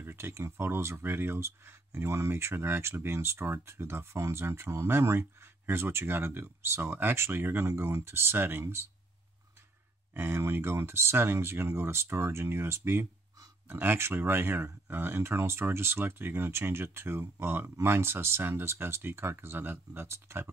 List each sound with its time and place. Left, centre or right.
0.0 s speech: right
10.1 s speech: right